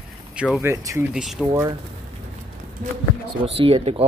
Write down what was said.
Drove it to the store. So we'll see you at the